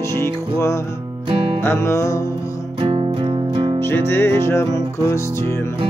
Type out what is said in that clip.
J'y crois à mort. J'ai déjà mon costume.